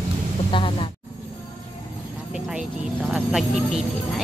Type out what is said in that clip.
Puntahan natin. Lapit tayo dito at nagpipili na.